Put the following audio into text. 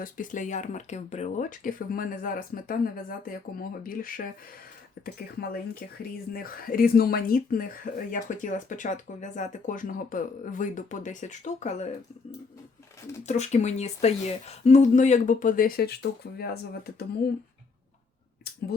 Після ярмарків брелочків, і в мене зараз мета нав'язати якомога більше таких маленьких різних, різноманітних. Я хотіла спочатку в'язати кожного виду по 10 штук, але трошки мені стає нудно, якби по 10 штук вив'язувати, тому.